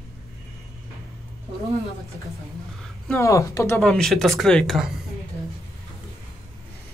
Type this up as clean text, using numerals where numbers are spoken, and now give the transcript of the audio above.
Runa nawet taka fajna. No, podoba mi się ta sklejka. Mi też.